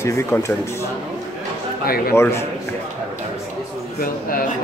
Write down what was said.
TV content. Or Well,